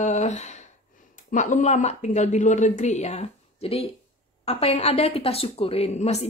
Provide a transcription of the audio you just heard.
Maklumlah mak tinggal di luar negeri ya. Jadi apa yang ada kita syukurin. Masih